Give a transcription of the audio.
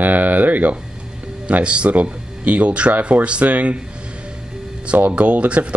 There you go. Nice little Eagle Triforce thing. It's all gold except for the